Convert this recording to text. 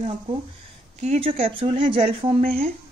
आपको कि ये जो कैप्सूल है जेल फॉर्म में है।